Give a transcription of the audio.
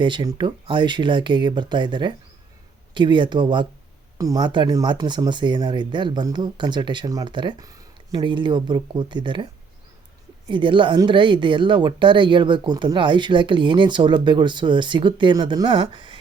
Patient AYUSH ಇಲಾಖೆಗೆ ಬರ್ತಾ ಇದ್ದಾರೆ. ಕಿವಿ ಅಥವಾ ಮಾತಿನ ಸಮಸ್ಯೆ ಏನಾರು ಇದ್ದರೆ ಅಲ್ಲಿ ಬಂದು ಕನ್ಸಲ್ಟೇಷನ್ ಮಾಡ್ತಾರೆ. ನೋಡಿ, ಇಲ್ಲಿ ಒಬ್ಬರು ಕೂತಿದ್ದಾರೆ. ಇದೆಲ್ಲ ಅಂದರೆ ಇದೆಲ್ಲ ಒಟ್ಟಾರೆ ಹೇಳ್ಬೇಕು ಅಂತಂದರೆ ಆಯುಷ್ ಇಲಾಖೆಯಲ್ಲಿ ಏನೇನು ಸೌಲಭ್ಯಗಳು ಸಿಗುತ್ತೆ ಅನ್ನೋದನ್ನು.